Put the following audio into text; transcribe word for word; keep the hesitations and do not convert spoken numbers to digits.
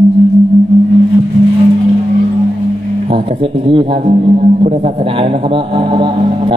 อ่ากระเซ็นพิธีทางพุทธศาสนาแล้วนะครับเนาะ